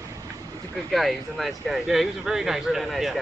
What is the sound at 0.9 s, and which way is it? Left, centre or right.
Speech, centre.